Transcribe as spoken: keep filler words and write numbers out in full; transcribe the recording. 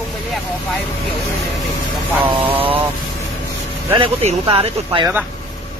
ไปเรียกออกไฟมันเกี่ยวเลยเลย อ๋อ แล้วในกุฏิหลวงตาได้จุดไฟไว้ปะ?